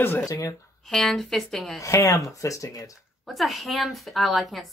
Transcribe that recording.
Is it? Hand fisting it. Ham fisting it. What's a ham? Oh, I can't.